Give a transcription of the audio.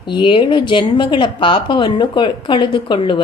7 ಜನ್ಮಗಳ ಪಾಪವನ್ನು ಕಳೆದುಕೊಳ್ಳುವರು.